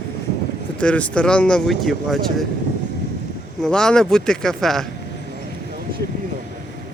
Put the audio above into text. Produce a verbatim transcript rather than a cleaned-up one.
Це ресторан на воді, бачите. Ну, головне бути кафе. Вообще піно.